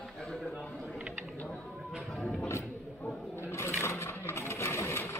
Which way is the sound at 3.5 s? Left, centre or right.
Left.